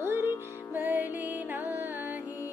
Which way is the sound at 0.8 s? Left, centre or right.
Right.